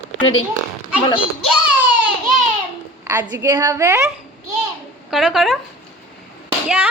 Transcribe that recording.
Ready, বলো। আজকে হবে, করো করো। ইয়া।